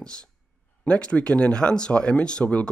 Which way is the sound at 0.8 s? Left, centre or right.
Centre.